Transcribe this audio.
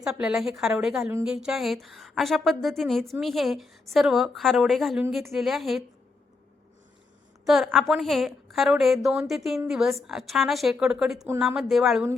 आपल्याला हे खारवडे घालून घ्यायचे आहेत. अशा पद्धतीनेच मी हे सर्व खारवडे घालून घेतलेले आहेत. तर आपण हे खारवडे 2 ते 3 दिवस छान असे कडकडीत उन्हामध्ये वाळवून.